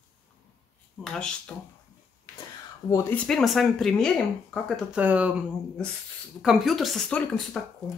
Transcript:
А что? Вот, и теперь мы с вами примерим, как этот компьютер со столиком, все такое.